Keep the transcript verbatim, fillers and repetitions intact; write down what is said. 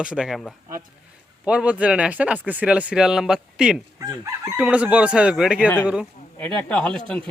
দর্শক দেখাই আমরা। আচ্ছা। পরবর্তী যেটা নিয়ে আসছেন আজকে serial serial number তিন, জি। একটু মনে হচ্ছে বড় সাইজের গরু। এটা কি জাতের গরু? এটা একটা হলস্টাইন।